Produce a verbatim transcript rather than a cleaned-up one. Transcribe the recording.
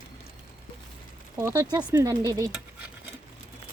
పూత వచ్చేస్తుందండి ఇది.